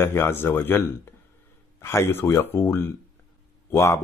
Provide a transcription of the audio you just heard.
عز وجل، حيث يقول: واعبدوا.